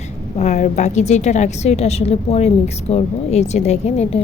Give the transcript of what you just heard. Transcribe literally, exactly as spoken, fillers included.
আর বাকি যেটা রাখছি ওইটা আসলে পরে মিক্স করব। এই যে দেখেন, এটা।